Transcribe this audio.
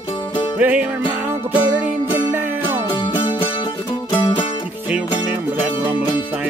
Well, him and my uncle tore that engine down. You can still remember that rumbling sound.